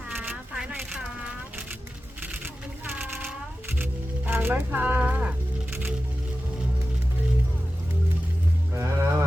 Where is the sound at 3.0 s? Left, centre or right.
Right.